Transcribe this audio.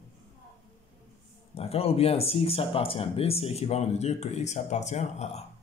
D'accord? Ou bien si x appartient à B, c'est équivalent de dire que x appartient à A.